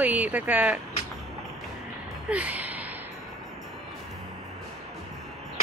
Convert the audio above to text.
И такая.